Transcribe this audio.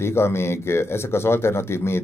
Amíg ezek az alternatív médiák.